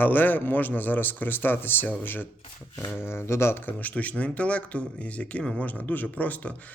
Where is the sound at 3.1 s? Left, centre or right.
Left; by 5.4 s centre.